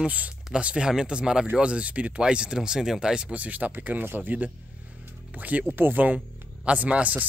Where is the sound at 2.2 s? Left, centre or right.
Centre.